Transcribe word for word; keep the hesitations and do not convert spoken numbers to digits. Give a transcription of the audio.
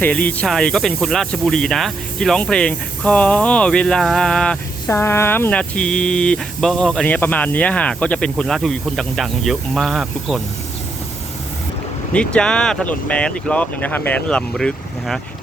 สรีชัยก็เป็นคนราชบุรีนะ ที่ร้องเพลงขอเวลาสามนาที บอกอันนี้ประมาณเนี้ยฮะก็จะเป็นคนราชบุรีคนดัง ๆ เยอะมากทุกคน นี่จ้าถนนแม้นอีกรอบหนึ่งนะฮะแม้นลำลึกนะฮะ